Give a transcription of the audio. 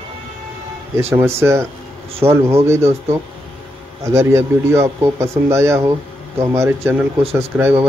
ये समस्या सॉल्व हो गई दोस्तों। अगर यह वीडियो आपको पसंद आया हो तो हमारे चैनल को सब्सक्राइब।